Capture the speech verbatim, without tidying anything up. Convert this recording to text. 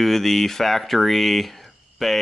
The factory bay.